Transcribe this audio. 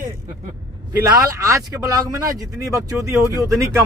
फिलहाल आज के ब्लॉग में ना जितनी बकचोदी होगी उतनी कम।